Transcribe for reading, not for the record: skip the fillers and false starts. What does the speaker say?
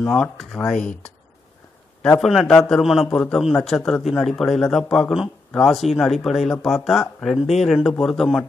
Not right. டெஃபினட்டாக திருமண பொருத்தம் நட்சத்திரத்தின் அடிப்படையில் தான் பார்க்கணும். ராசியின் அடிப்படையில் பார்த்தா ரெண்டே ரெண்டு பொருத்தம் மட்டும்.